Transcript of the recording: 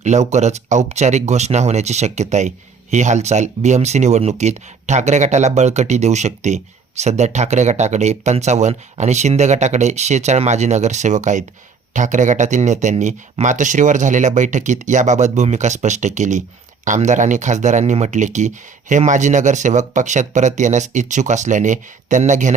लवकरच औपचारिक घोषणा होण्याची शक्यता आहे. ही हालचाल बीएमसी निवडणुकीत ठाकरे गटाला बळकटी देऊ शकते. सध्या ठाकरे गटाकडे 55 आणि शिंदे गटाकडे 46 माजी नगरसेवक आहेत. ठाकरे गटातील नेत्यांनी मातोश्रीवर झालेल्या बैठकीत याबाबत भूमिका स्पष्ट केली. आमदार आणि खासदारांनी म्हटले की, हे माजी नगरसेवक पक्षात परत येण्यास इच्छुक असल्याने त्यांना घेण्यात.